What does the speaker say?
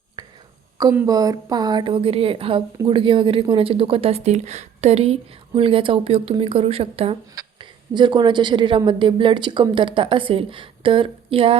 कंबर, पाठ वगैरे हा गुडघे वगैरे कोणाचे दुखत असतील तरी हुलग्याचा उपयोग तुम्ही करू शकता. जर कोणाच्या शरीरामध्ये ब्लडची कमतरता असेल तर या.